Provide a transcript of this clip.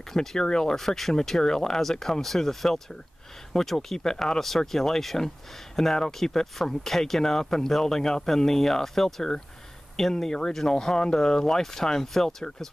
Material or friction material as it comes through the filter, which will keep it out of circulation, and that'll keep it from caking up and building up in the filter, in the original Honda lifetime filter, because